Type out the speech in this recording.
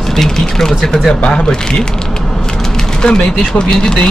Você tem kit pra você fazer a barba aqui. E também tem escovinha de dente.